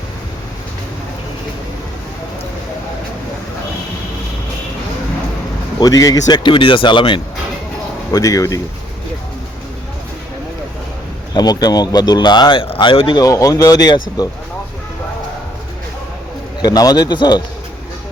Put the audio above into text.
ওইদিকে কিছু অ্যাক্টিভিটিস আছে আলামিন, ওইদিকে ওইদিকে হ্যামক ট্যামক বা দোলনা। আয় আয় ওইদিকে, অমিত ভাই ওইদিকে আছে তো। নামাজ হইতেছ?